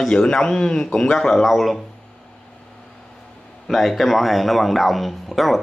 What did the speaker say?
Giữ nóng cũng rất là lâu luôn. Đây cái mỏ hàng nó bằng đồng rất là.